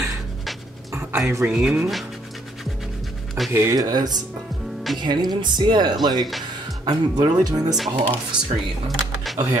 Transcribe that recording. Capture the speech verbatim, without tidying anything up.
Irene. Okay, it's, you can't even see it. Like, I'm literally doing this all off screen. Okay,